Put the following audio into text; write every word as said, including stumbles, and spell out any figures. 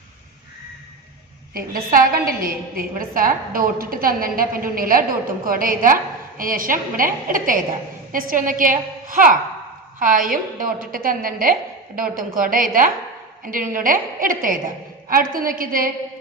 ഇവിടെ സ കണ്ടില്ലേ? ഇവിടെ സ ഡോട്ടിട്ട് തന്നിട്ടുണ്ട്. അപ്പം എന്റെ ഉണ്ണികളെ ഡോട്ടും കോഡ് എഴുതാ. അതിനുശേഷം ഇവിടെ എടുത്തെഴുതാം. നെക്സ്റ്റ് നോക്കിയേ, ഹ. ഹായും ഡോട്ടിട്ട് തന്നിട്ടുണ്ട്. ഡോട്ടും കോഡ് എഴുതാ. എന്റെ ഉണ്ണിലൂടെ എടുത്തെഴുതാം. അടുത്ത് നോക്കിയത്.